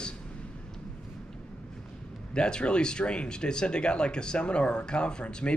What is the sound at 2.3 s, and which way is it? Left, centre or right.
Speech, left.